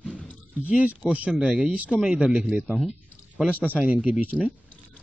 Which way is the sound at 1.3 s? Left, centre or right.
Right.